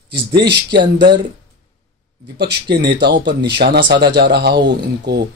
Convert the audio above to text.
जिस देश के अंदर विपक्ष के नेताओं पर निशाना साधा जा रहा हो, उनको